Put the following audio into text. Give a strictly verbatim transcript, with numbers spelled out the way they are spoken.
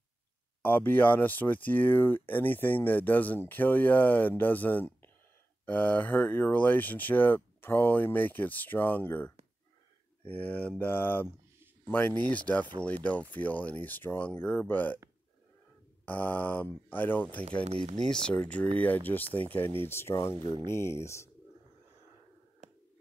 I'll be honest with you, anything that doesn't kill ya and doesn't, uh, hurt your relationship probably make it stronger. And, um, my knees definitely don't feel any stronger, but, um, I don't think I need knee surgery. I just think I need stronger knees.